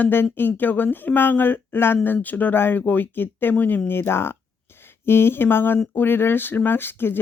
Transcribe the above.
된 인격은 희망을 낳는 줄을 알고 있기 때문입니다. 이 희망은 우리를 실망시키지